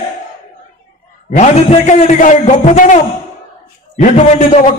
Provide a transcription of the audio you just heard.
రాజశేఖర రెడ్డి గారి గొప్పతనం ఎటువంటిదో.